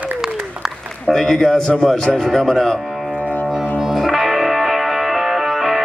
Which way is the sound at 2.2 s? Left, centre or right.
Centre.